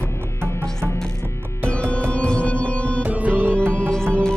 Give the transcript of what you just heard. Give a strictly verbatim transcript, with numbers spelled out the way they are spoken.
(no speech)